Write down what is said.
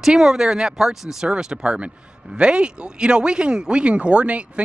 Team over there in that parts and service department, they, you know, we can coordinate things.